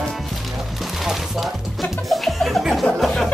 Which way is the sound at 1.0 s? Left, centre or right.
Centre.